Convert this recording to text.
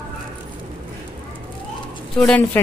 చూడండి ఫ్రెండ్స్.